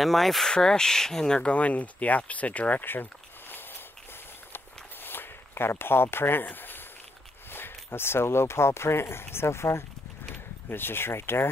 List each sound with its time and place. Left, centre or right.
0.0 s speech: centre; by 3.6 s left
5.0 s a sound: left
7.5 s speech: left